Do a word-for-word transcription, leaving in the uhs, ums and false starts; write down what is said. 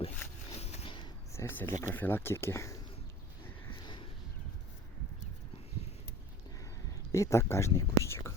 Це все для профілактики. І так кожний кущик.